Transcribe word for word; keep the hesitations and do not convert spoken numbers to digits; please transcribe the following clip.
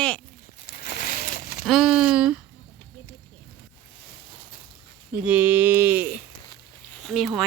อืม ดี มีหอย